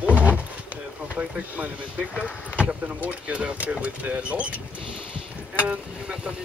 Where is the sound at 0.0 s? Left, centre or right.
Right.